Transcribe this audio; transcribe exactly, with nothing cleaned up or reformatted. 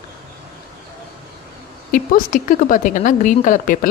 இப்போது ஸ்டிக்குக்கு பார்த்தீங்கன்னா green colour பேப்பரில்.